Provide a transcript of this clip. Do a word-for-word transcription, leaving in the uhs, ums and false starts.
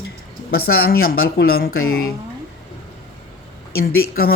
Basta ang yambal ko lang kay hindi ka.